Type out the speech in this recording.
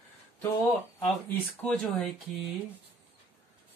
तो अब इसको जो है कि।